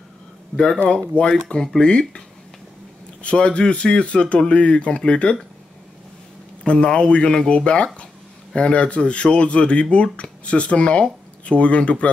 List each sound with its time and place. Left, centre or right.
1.3 s speech: centre
6.6 s speech: left